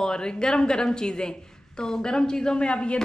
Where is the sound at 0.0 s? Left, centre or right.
Centre.